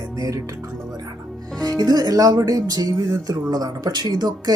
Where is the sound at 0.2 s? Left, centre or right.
Right.